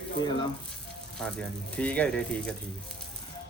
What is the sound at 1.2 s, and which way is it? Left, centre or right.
A man's voice, centre.